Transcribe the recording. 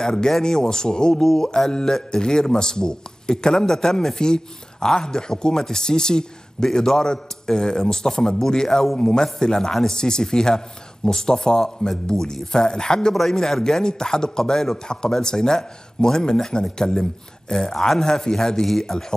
العرجاني وصعوده الغير مسبوق. الكلام ده تم في عهد حكومة السيسي بإدارة مصطفى مدبولي، أو ممثلا عن السيسي فيها مصطفى مدبولي. فالحاج إبراهيم العرجاني، اتحاد القبائل واتحاد قبائل سيناء، مهم إن إحنا نتكلم عنها في هذه الحقبة.